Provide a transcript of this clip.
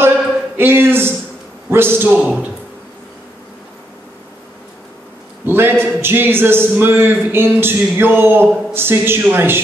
Hope is restored. Let Jesus move into your situation.